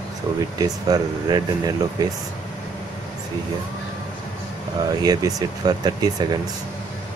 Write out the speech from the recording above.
So we test for red and yellow phase. See here. Here we set for 30 seconds.